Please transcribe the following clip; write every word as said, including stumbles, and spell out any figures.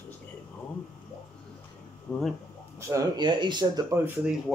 Right. So, yeah, he said that both of these.